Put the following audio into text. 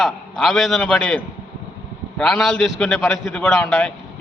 ఆవేదన పడి ప్రాణాలు తీసుకునే పరిస్థితి కూడా ఉన్నాయి.